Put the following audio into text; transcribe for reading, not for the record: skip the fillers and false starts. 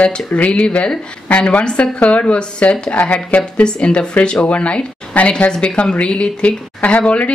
Set really well, and once the curd was set, I had kept this in the fridge overnight and it has become really thick. I have already